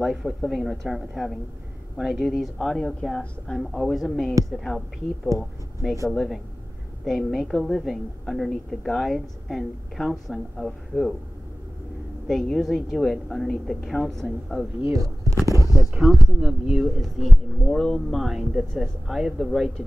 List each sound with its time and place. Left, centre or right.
0.0 s a woman's voice: centre
12.3 s a woman's voice: centre
14.9 s speech: right
15.9 s a woman's voice: centre